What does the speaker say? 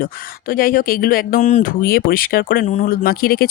তো যাই হোক, এগুলো একদম ধুয়ে পরিষ্কার করে নুন হলুদ মাখিয়ে রেখেছি।